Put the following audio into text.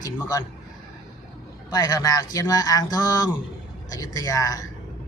กินมาก่อน ป้ายข้างหน้าเขียนว่าอ่างทองอยุธยา